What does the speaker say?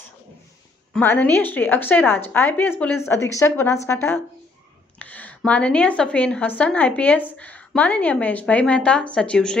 માનનીય Shri Akshayraj IPS, police અધિક્ષક, બનાસકાંઠા. માનનીય સફીન હસન આઈપીએસ, માનનીય મહેશભાઈ મહેતા, સચિવ શ્રી.